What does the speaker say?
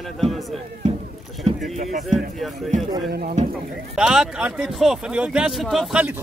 אדם הזה. פשוט תהיי זה, תהיה אחראי על זה. רק אל תדחוף, אני יודע שטוב לך לדחוף.